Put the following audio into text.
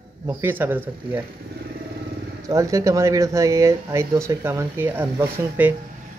मुफीद साबित हो सकती है। तो आज का हमारा वीडियो था ये I-251 की अनबॉक्सिंग पे।